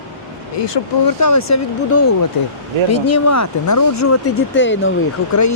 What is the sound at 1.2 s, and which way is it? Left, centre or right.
Speech, left.